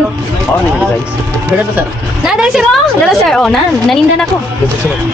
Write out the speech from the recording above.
Oh, na designs. Dagan sir. Na dali sir oh. Dala sir oh na naninda na ko.